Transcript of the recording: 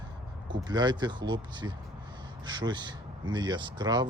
Купляйте, хлопці, щось не яскраве.